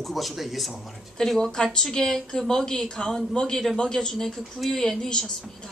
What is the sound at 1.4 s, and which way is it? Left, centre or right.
Speech, centre.